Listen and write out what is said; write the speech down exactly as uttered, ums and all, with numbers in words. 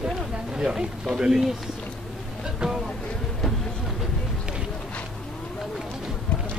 Ja, da Berlin.